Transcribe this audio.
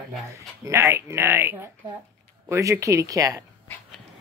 Night, night. Cat, cat. Where's your kitty cat?